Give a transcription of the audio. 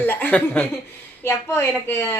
எப்போ எனக்கு.